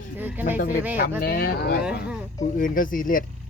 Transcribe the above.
มันต้องเล่นคำแน่ ผู้อื่นเขาซีเรียส